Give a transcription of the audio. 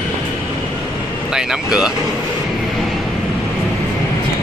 Tay nắm cửa.